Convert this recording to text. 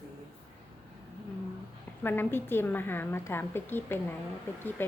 วันนั้นพี่เจมมาหามาถามเป็กกี้ไปไหนเป็กกี้ไป